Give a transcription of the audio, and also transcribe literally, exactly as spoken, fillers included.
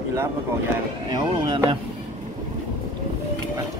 Láp nó còn vàng éo luôn nha anh em.